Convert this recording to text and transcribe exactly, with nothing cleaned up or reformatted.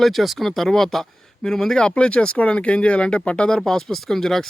Apply చేసుకున్న తర్వాత మీరు ముందుగా అప్లై చేసుకోవడానికి ఏం చేయాలంటే పట్టాదారు పాస్ పుస్తకం జిరాక్స్.